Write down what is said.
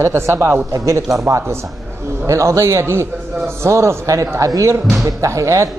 3/7 واتأجلت ل 4/9. القضية دي صرف كانت عبير بالتحقيقات.